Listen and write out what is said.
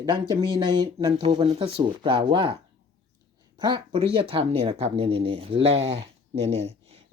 ดังจะมีในนันโทปนันทสูตรกล่าวว่า พระปริยธรรมเนี่ยนะครับเนี่ยแลเนี่ย